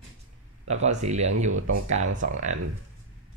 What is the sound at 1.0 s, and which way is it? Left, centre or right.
Speech, centre.